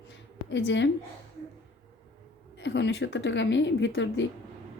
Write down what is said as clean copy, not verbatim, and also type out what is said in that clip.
এই যে এখন এই সুতাটাকে আমি ভিতর দিক।